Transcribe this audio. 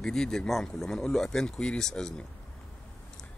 جديد يجمعهم كلهم. هنقول له append queries as new.